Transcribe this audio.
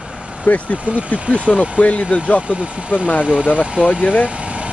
Questi frutti qui sono quelli del gioco del Super Mario da raccogliere.